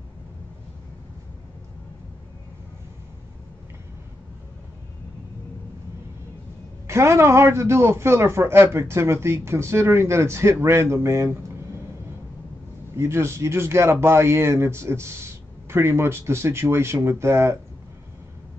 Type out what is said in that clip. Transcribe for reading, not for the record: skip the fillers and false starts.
Kind of hard to do a filler for Epic, Timothy, considering that it's hit random, man. You just got to buy in. It's pretty much the situation with that.